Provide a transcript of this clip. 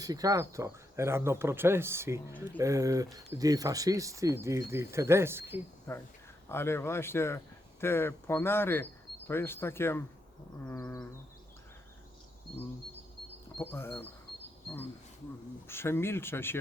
Erano processi di fascisti, di tedeschi. Tak, ale właśnie te Ponary to jest takie przemilcza się.